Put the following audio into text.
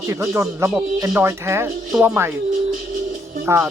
ติดรถยนต์ระบบ Android แท้ตัวใหม่